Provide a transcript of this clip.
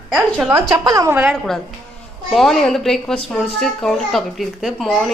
ஏன்னு சொல்லலாம், செப்பல் நம்ம விளையாடக்கூடாது. மார்னிங் வந்து பிரேக்ஃபாஸ்ட் முடிச்சுட்டு கவுண்டர் டாப் எப்படி இருக்குது மார்னிங்.